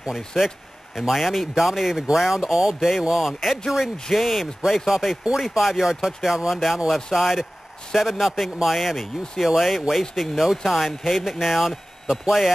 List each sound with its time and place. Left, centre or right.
0.3 s speech: centre